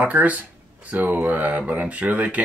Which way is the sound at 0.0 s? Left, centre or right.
Right.